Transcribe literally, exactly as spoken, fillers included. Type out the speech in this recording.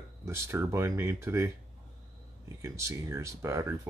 This turbine made today. You can see here's the battery.